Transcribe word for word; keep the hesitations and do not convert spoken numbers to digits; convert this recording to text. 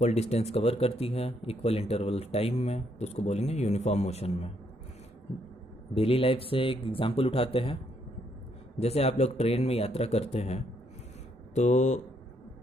Equal distance cover करती है equal interval time में, तो उसको बोलेंगे यूनिफॉर्म मोशन में। डेली लाइफ से एक एग्जांपल उठाते हैं। जैसे आप लोग ट्रेन में यात्रा करते हैं तो।